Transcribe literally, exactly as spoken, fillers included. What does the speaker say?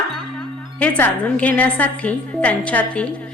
हे जाणून घेण्यासाठी त्यांच्यातील.